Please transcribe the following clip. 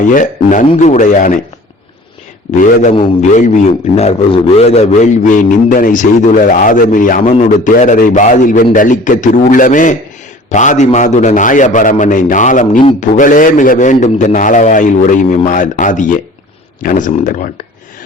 நன்கு உடையானே. வேதமும் வேள்வியும் என்ன? வேத வேள்வியை நிந்தனை செய்துள்ள ஆதமினி அமனோடு தேரரை வாதில் வென்றளிக்க திருவுள்ளமே பாதி மாதுடன் ஆய பரமனை ஞாலம் நின் புகழே மிக வேண்டும் தென் ஆலவாயில் உரையும் ஆதியே. ஞானசம்பந்தர் வாக்கு.